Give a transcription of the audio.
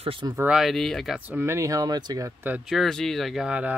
For some variety, I got some mini helmets, I got the jerseys, I got